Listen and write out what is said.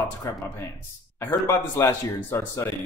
To crap my pants. I heard about this last year and started studying.